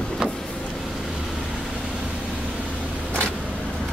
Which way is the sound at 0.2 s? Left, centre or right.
Centre.